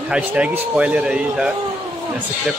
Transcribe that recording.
Hashtag spoiler aí já se prepara.